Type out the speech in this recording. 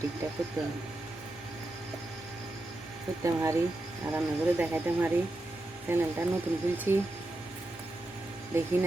ঠিকঠাক করতে করতে পারি আর রান্না করে দেখাইতে পারি। চ্যানেলটা নতুন খুলছি, দেখি না।